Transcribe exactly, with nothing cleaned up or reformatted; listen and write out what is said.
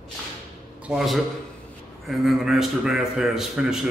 Closet, and then the master bath has finishes.